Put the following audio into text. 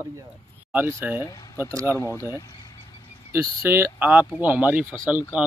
बारिश है पत्रकार महोदय, इससे आपको हमारी फसल का।